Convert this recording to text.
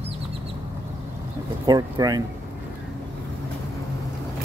Like a pork rind.